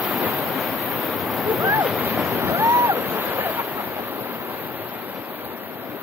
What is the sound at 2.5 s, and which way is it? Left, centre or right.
Waves, right.